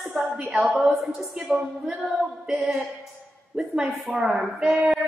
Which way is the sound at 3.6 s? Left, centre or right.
Centre.